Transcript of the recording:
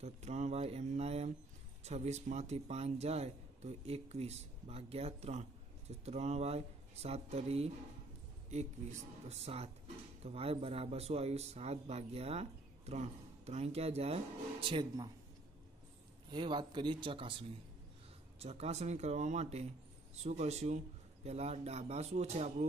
તો 3 વાય એમના એમ, 26માંથી 5 જાય તો 21 ભાગ્યા 3. તો 3 વાય, 7 તરી 21, તો 7. તો વાય બરાબર શું આવ્યું? 7 ભાગ્યા 3. 3 ક્યાં જાય? છેદમાં. એ વાત કરીએ ચકાસણી. ચકાસણી કરવા માટે શું કરશું? પહેલાં ડાબા શું છે આપણું?